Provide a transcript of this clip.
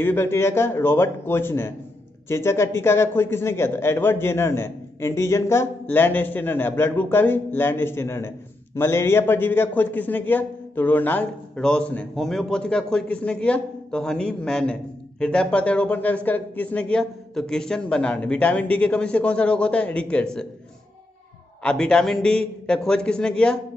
TB bacteria का Robert Koch ने। चेचक का टीका का खोज किसने किया? तो एडवर्ड जेनर ने। एंटीजन का लैंडस्टेनर ने। ब्लड ग्रुप का भी लैंडस्टेनर ने। मलेरिया परजीवी का खोज किसने किया? तो रोनाल्ड रॉस ने। होम्योपैथी का खोज किसने किया? तो हनीमैन ने। हृदय प्रत्यारोपण का आविष्कार किसने किया? तो क्रिश्चियन बर्नार्ड ने। विटामिन डी की कमी से कौन सा रोग होता है? रिकेट्स। अब विटामिन डी का खोज किसने किया?